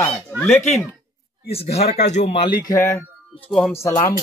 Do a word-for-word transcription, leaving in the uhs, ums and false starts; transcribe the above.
लेकिन इस घर का जो मालिक है उसको हम सलाम।